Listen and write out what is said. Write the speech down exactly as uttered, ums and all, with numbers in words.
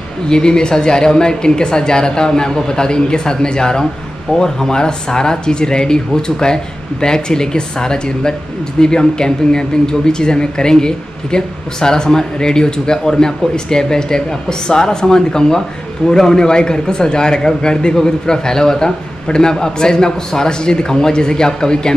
ये भी मेरे साथ जा रहे हैं और मैं किन के साथ जा रहा था मैं आपको बता दूँ, इनके साथ मैं जा रहा हूँ। और हमारा सारा चीज़ रेडी हो चुका है, बैग से लेके सारा चीज़, मतलब जितनी भी हम कैंपिंग वैम्पिंग जो भी चीज़ हमें करेंगे, ठीक है, वो सारा सामान रेडी हो चुका है। और मैं आपको step by step आपको सारा सामान दिखाऊंगा। पूरा हमने भाई घर को सजा रखा है, घर देखोगे तो पूरा फैला हुआ था, बट मैं आप गाइस मैं आपको सारा चीज़ें दिखाऊंगा, जैसे कि आप कभी कैंप।